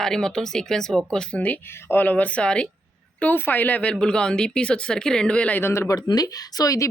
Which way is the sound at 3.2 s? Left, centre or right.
Left.